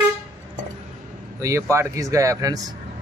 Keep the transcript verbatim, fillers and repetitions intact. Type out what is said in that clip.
तो ये पार्ट घिस गया है फ्रेंड्स।